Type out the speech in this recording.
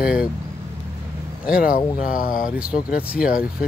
Era un'aristocrazia.